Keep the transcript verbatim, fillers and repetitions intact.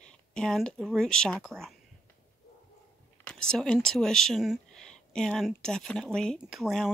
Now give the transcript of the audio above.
and root chakra. So intuition and definitely ground.